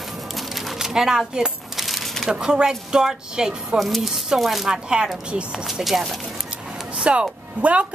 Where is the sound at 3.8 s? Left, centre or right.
Centre.